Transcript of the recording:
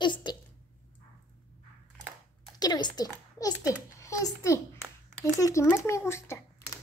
Este. Quiero este. Este. Este. Es el que más me gusta.